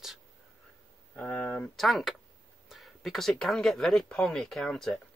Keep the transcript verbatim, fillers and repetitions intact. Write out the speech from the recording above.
um, tank, because it can get very pongy, can't it?